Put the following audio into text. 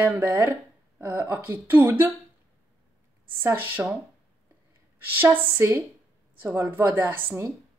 Ember, aki tud, sachant, chasser, szóval vadászni.